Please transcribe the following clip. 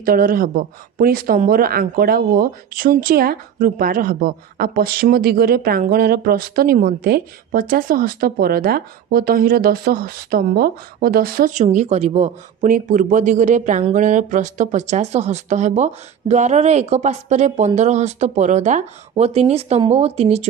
ପିତ୍ତଳର ହେବ। ପୁଣି ସ୍ତମ୍ଭର ଆଙ୍କଡ଼ା ଓ ଛୁଞ୍ଚିଆ ରୂପାର ହେବ। ଆଉ ପଶ୍ଚିମ ଦିଗରେ ପ୍ରାଙ୍ଗଣର ପ୍ରସ୍ଥ ନିମନ୍ତେ 50 ହସ୍ତ ପରଦା ଓ ତହିଁର 10 ସ୍ତମ୍ଭ ଓ 10 ଚୁଙ୍ଗି କରିବ। ପୁଣି ପୂର୍ବ ଦିଗରେ ପ୍ରାଙ୍ଗଣର ପ୍ରସ୍ଥ 50 ହସ୍ତ ହେବ। ଦ୍ୱାରର ଏକ ପାର୍ଶ୍ୱରେ 15 ହସ୍ତ ପରଦା ଓ ତିନି ସ୍ତମ୍ଭ ଓ ତିନି।